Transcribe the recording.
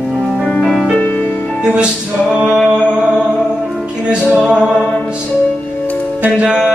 It was dark in his arms, and I.